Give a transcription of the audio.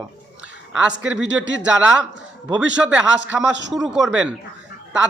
আজকের ভিডিওটি যারা ভবিষ্যতে হাঁস খামার শুরু করবেন।